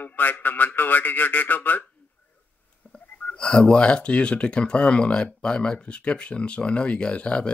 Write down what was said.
By someone. So what is your date of birth? Well, I have to use it to confirm when I buy my prescription, so I know you guys have it.